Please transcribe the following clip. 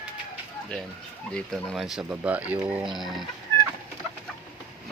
Then dito naman sa baba yung